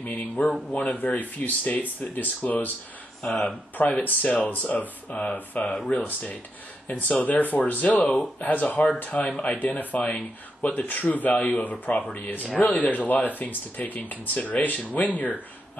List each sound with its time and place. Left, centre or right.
0.0 s speech: left
3.2 s speech: centre
3.7 s speech: left
7.2 s speech: left
11.3 s speech: left
11.6 s speech: left